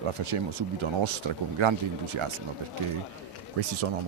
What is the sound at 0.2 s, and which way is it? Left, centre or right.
Speech, right.